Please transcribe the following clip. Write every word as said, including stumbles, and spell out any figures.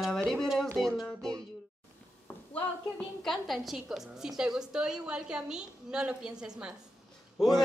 ¡Wow, qué bien cantan, chicos! Si te gustó igual que a mí, no lo pienses más.